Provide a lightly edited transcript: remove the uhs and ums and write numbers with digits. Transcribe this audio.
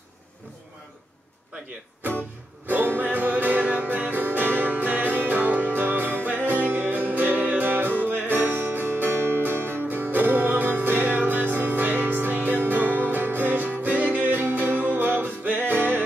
Thank you. Old man loaded up everything that he owned on a wagon, head out west. Old woman fearlessly faced the unknown, 'cause she figured he knew what was best.